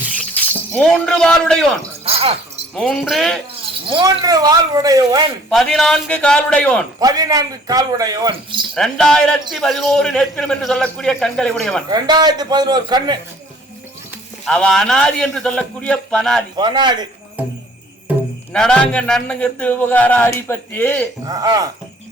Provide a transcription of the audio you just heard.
மூன்று வாளுடையோன். மூன்று வாள் உடையவன். 14 காலுடையோன். 14 கால் உடையவன். 2011 நேத்திரம் என்று சொல்லக்கூடிய கண்களை உடையவன். 2011 கண்ணு. அவன் அனாதி என்று சொல்லக்கூடிய பனாதி. பனாதி. நடாங்க நன்னுங்கிறது விவகாரம் அரி பத்தி.